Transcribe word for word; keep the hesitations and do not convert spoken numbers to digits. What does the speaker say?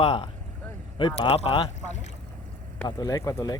ว่า เฮ้ยปลาปลา ปลาตัวเล็กปลาตัวเล็ก